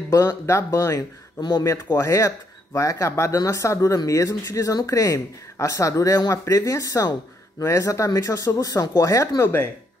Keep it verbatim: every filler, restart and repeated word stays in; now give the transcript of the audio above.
Dar banho no momento correto, vai acabar dando assadura mesmo utilizando creme. A assadura é uma prevenção, não é exatamente uma solução, correto, meu bem?